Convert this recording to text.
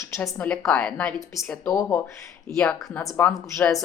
Чесно, лякає, навіть після того, як Нацбанк вже